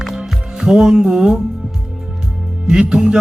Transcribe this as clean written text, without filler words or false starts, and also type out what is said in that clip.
서원구 이통장.